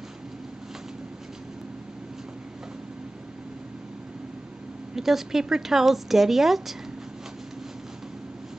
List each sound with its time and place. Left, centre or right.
4.9 s speech: centre